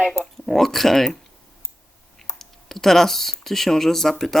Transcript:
Okej. To teraz ty się możesz zapytać.